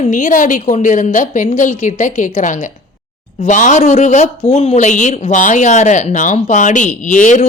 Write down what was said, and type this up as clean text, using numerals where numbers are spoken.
நீராடி கொண்டிருந்த பெண்கள் கிட்ட கேக்குறாங்க. வாருருவ பூன்முளையீர் வாயார நாம் பாடி.